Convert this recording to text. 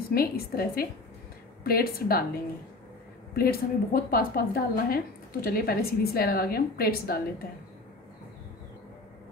इसमें इस तरह से प्लेट्स डाल लेंगे। प्लेट्स हमें बहुत पास पास डालना है, तो चलिए पहले सीधी सिलाई लगा के हम प्लेट्स डाल लेते हैं।